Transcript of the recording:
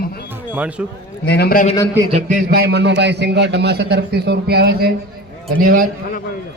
માણસું. ને નમ્ર વિનંતી, જગદીશભાઈ મનુભાઈ સિંગર ડમાસા તરફથી 100 રૂપિયા આવે છે. ધન્યવાદ.